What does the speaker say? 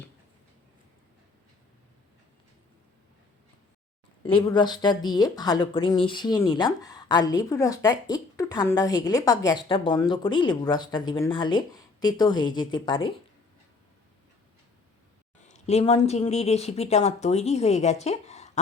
লেবু রসটা দিয়ে ভালো করে মিশিয়ে নিলাম। আর লেবু রসটা একটু ঠান্ডা হয়ে গেলে বা গ্যাসটা বন্ধ করেই লেবু রসটা দিবেন, নাহলে তেতো হয়ে যেতে পারে। লেমন চিংড়ি রেসিপিটা আমার তৈরি হয়ে গেছে।